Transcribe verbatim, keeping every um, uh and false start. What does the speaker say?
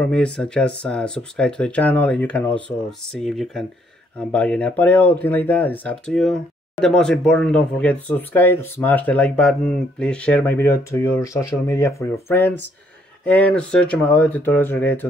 From is uh, just uh, subscribe to the channel, and you can also see if you can uh, buy any apparel or thing like that. It's up to you. The most important, don't forget to subscribe, smash the like button, please share my video to your social media for your friends, and search my other tutorials related to